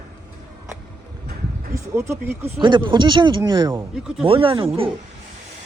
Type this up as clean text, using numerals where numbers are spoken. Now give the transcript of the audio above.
어차피 이 끝에서 근데 포지션이 중요해요. 이 끝에서 뭐냐면 우리.